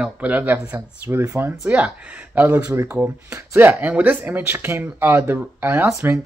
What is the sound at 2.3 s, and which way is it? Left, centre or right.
Speech, right.